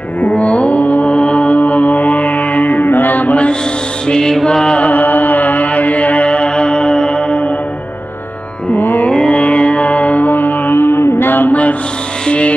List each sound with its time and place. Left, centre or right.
0.2 s mantra: left
4.1 s mantra: centre
4.8 s mantra: left
8.7 s music: left
9.1 s music: left
12.3 s music: left